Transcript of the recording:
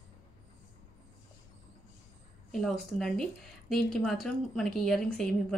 ఇలా వస్తుందండి. దీనికి మాత్రం మనకి ఇయర్ రింగ్స్ ఏమి ఇవ్వలేదు.